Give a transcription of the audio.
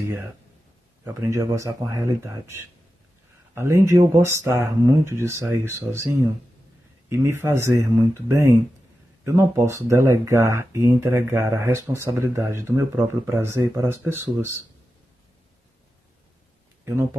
Eu aprendi a gozar com a realidade. Além de eu gostar muito de sair sozinho e me fazer muito bem, eu não posso delegar e entregar a responsabilidade do meu próprio prazer para as pessoas. Eu não